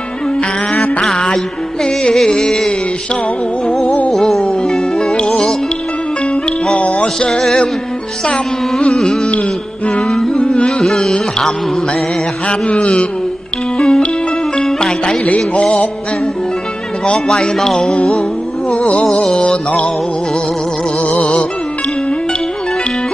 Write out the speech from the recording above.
阿大呢數，我傷心含恨，大抵你惡，惡為奴奴。